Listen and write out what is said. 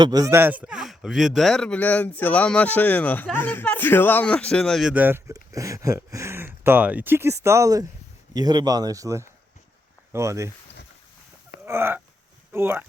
Без Нести. Відер, блін, ціла машина. Ціла машина відер. Так, і тільки стали, і гриба знайшли. О, і.